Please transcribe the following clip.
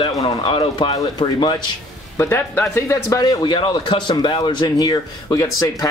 That one on autopilot pretty much. But I think that's about it. We got all the custom Balors in here. We got the St.